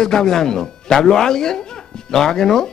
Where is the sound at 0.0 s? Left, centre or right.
Centre.